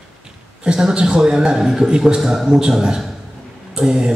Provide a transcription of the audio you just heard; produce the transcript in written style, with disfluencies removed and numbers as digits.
Esta noche jode hablar y cuesta mucho hablar.